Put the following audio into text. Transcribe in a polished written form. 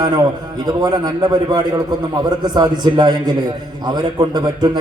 ഇതുപോലെ നല്ല പരിപാടികൾക്കൊന്നും അവർക്ക് സാധിച്ചില്ല എങ്കിൽ അവരെ കൊണ്ട് പറ്റുന്ന.